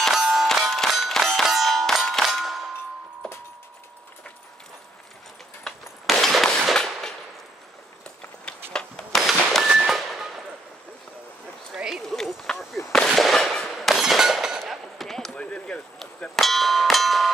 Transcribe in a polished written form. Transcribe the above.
Right? That was dead. Well, I did get a step.